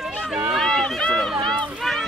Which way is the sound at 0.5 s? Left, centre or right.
Centre.